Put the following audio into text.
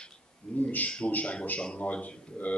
Nincs túlságosan nagy.